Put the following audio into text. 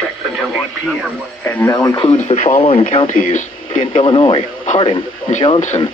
Until 8 p.m. and now includes the following counties in Illinois: Hardin, Johnson,